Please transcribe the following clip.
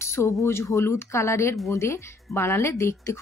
সবুজ হলুদ কালারের বোঁদে বানালে দেখতে।